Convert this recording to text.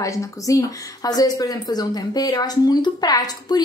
Na cozinha, às vezes, por exemplo, fazer um tempero, eu acho muito prático, por